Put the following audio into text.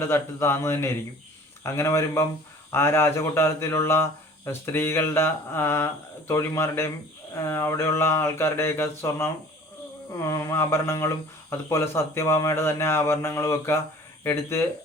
തട്ട് താന്ന് തന്നെ ഇരിക്കും. അങ്ങനെ വരുമ്പം ആ രാജകൊട്ടാരത്തിലുള്ള സ്ത്രീകളുടെ തോഴിമാരുടെയും അവിടെയുള്ള ആൾക്കാരുടെയൊക്കെ സ്വർണം ആഭരണങ്ങളും അതുപോലെ സത്യഭാമയുടെ തന്നെ ആഭരണങ്ങളുമൊക്കെ എടുത്ത്.